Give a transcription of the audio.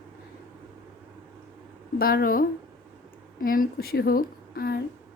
12 mm কুশি hook আর।